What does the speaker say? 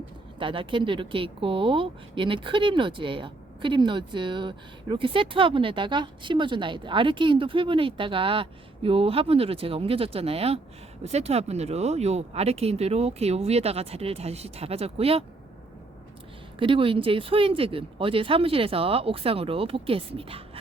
나나캔도 이렇게 있고, 얘는 크림로즈예요. 크림로즈 이렇게 세트 화분에다가 심어준 아이들. 아르케인도 풀분에 있다가 요 화분으로 제가 옮겨줬잖아요. 세트 화분으로 요 아르케인도 이렇게 요 위에다가 자리를 다시 잡아줬고요. 그리고 이제 소인제금 어제 사무실에서 옥상으로 복귀했습니다.